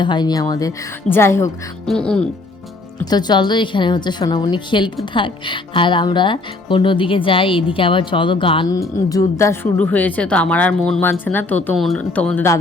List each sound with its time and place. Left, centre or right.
0.0 s speech: centre
3.1 s speech: centre